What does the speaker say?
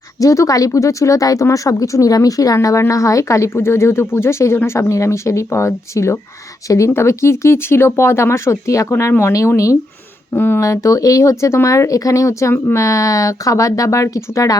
যেহেতু কালী পুজো ছিল তাই তোমার সব কিছু নিরামিষই রান্নাবান্না হয়। কালী পুজো যেহেতু পুজো, সেই জন্য সব নিরামিষেরই পদ ছিল সেদিন। তবে কী কী ছিল পদ আমার সত্যি এখন আর মনেও নেই। তো এই হচ্ছে তোমার এখানে হচ্ছে খাবার দাবার কিছুটা।